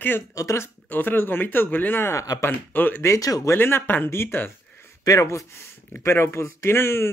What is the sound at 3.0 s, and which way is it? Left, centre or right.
Speech, left.